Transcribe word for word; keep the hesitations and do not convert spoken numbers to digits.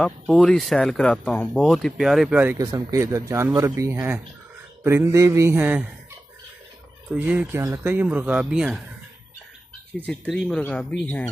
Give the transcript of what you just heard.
पूरी सैल कराता हूँ। बहुत ही प्यारे प्यारे किस्म के इधर जानवर भी हैं, परिंदे भी हैं। तो ये क्या लगता है, ये मुर्गाबियाँ हैं, ये चित्री मुर्गाबी हैं।